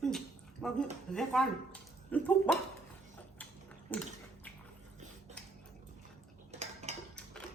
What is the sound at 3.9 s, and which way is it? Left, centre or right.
Speech, centre.